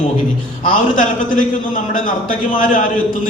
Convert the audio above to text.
മോഹിനി. ആ ഒരു തലപ്പത്തിലേക്കൊന്നും നമ്മുടെ നർത്തകിമാരും ആരും എത്തുന്നില്ല.